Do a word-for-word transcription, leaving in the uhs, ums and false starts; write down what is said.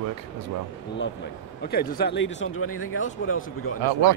Work as well. Lovely. Okay, does that lead us on to anything else? What else have we got in this Uh, well,